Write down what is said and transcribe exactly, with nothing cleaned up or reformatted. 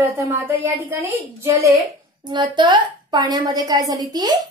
प्रथमा. तर या ठिकाणी जले, तर पाण्यामध्ये काय झाली ती?